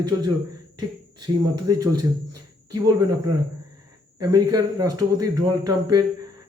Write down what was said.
চলছিল, ঠিক সেই মাত্রাতেই চলছে। কি বলবেন আপনারা? আমেরিকার রাষ্ট্রপতি ডোনাল্ড ট্রাম্পের